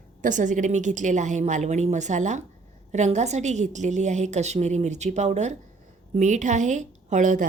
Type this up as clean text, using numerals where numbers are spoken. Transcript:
तसंच इकडे मी घेतलेला आहे मालवणी मसाला, रंगासाठी घेतलेली आहे कश्मीरी मिरची पावडर, मीठ आहे, हळद.